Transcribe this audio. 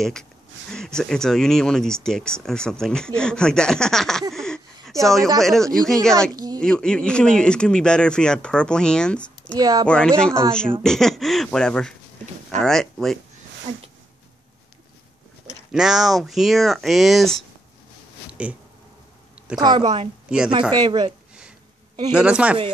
Dick. You need one of these dicks or something like that. So you can get like you can be, it can be better if you have purple hands. Yeah, or anything. Oh shoot. Whatever. All right, wait. Now here is the carbine. Yeah, the my favorite. No, that's my.